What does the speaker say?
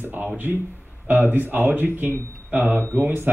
Algae. This algae can go inside.